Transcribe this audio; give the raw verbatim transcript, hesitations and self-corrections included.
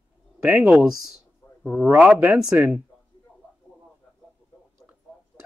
Bengals, Rob Benson.